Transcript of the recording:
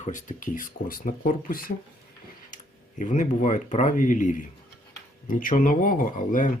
Ось такий скос на корпусі. І вони бувають праві і ліві. Нічого нового, але.